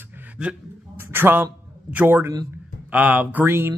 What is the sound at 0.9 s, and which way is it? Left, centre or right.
A man's voice, right.